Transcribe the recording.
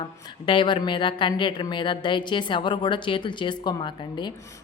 Driver మీద, conductor మీద దయచేసి ఎవరు కూడా చేతులు చేసుకోమాకండి.